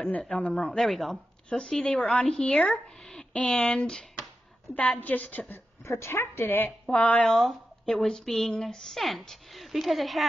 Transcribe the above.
Putting it on the wrong, there we go. So see, they were on here, and that just protected it while it was being sent, because it